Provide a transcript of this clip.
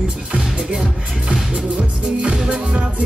Again, if it works for you, then I'll.